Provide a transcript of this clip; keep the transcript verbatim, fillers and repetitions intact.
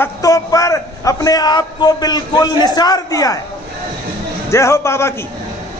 भक्तों पर अपने आप को बिल्कुल निसार दिया है। जय हो बाबा की।